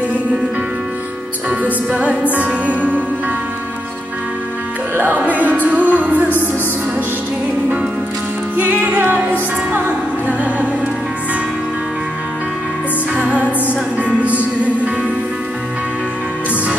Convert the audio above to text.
Du wirst bald sehen, glaub mir, du wirst es verstehen. Jeder ist anders, es hat seinen Sinn. Es